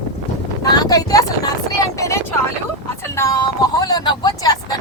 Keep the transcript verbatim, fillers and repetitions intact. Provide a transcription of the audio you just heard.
నాకైతే అసలు నర్సరీ అంటేనే చాలు, అసలు నా మొహంలో నవ్వు వచ్చేస్తుంది.